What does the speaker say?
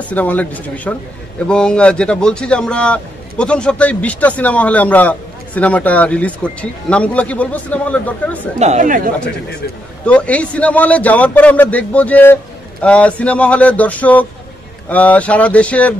Cinema হলের distribution. এবং যেটা বলছি যে আমরা প্রথম সপ্তাহে 20টা সিনেমা হলে আমরা সিনেমাটা রিলিজ করছি। নামগুলো কি বলবো? সিনেমা হলের দরকার আছে? না। আচ্ছা, ঠিক আছে। তো এই সিনেমা হলে যাওয়ার পর আমরা দেখব যে সিনেমা হলের দর্শক সারা দেশের।